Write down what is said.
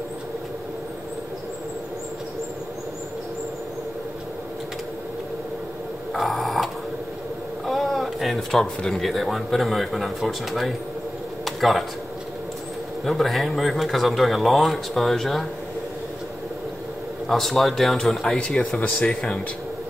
And the photographer didn't get that one. Bit of movement, unfortunately. Got it. A little bit of hand movement because I'm doing a long exposure. I've slowed down to an 80th of a second.